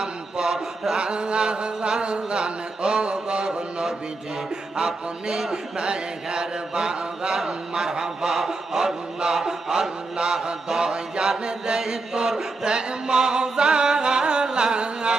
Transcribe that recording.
পরাণ ও গো নবীজি আপনি মেহেরবান। মারহাবা আল্লাহ আল্লাহ দয়াল রে তোর প্রেম জালা।